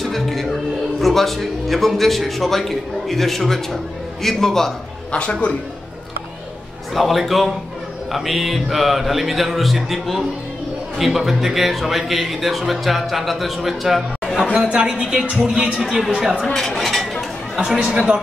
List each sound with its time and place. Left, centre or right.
0.0 s music: centre
1.0 s a man's voice: centre
5.1 s a man's voice: left
6.9 s a man's voice: centre
14.5 s speech: centre
16.1 s speech: centre
16.5 s dishes: centre
17.8 s speech: centre